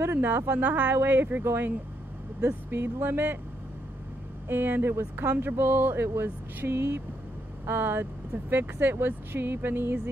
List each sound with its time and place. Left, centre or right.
0.0 s speech: right
4.5 s speech: right